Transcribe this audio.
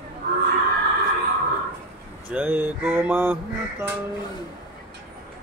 जय गोमाता।